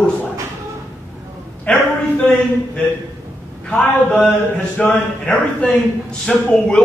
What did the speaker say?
Lab. Everything that Kyle has done and everything Simple will